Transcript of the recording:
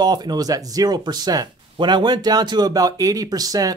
off and it was at 0%. When I went down to about 80%,